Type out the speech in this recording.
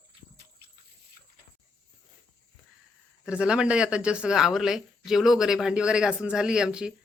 तर चला मंडळी, आता जस्ट सगळं आवरलंय, जेवलो वगैरे, भांडी वगैरे घासून झाली आमची.